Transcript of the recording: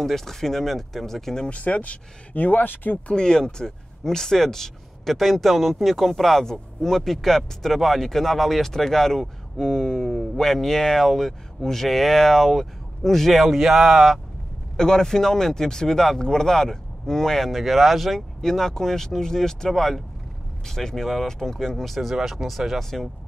Deste refinamento que temos aqui na Mercedes, e eu acho que o cliente Mercedes, que até então não tinha comprado uma pick-up de trabalho e que andava ali a estragar o ML, o GL, o GLA, agora finalmente tem a possibilidade de guardar um E na garagem e andar com este nos dias de trabalho. Por 6 mil euros para um cliente Mercedes eu acho que não seja assim.